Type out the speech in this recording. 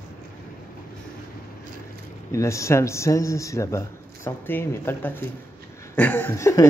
Et la salle 16, c'est là-bas. Santé, mais pas le pâté.